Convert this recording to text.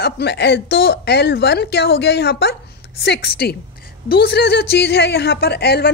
तो L1 क्या हो गया यहाँ पर 60। दूसरा जो चीज़ है यहाँ पर L1।